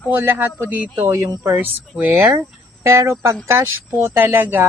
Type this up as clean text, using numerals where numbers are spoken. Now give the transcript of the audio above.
Po lahat po dito yung per square. Pero pag cash po talaga,